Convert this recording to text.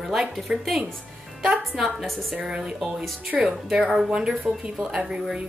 Like different things. That's not necessarily always true. There are wonderful people everywhere you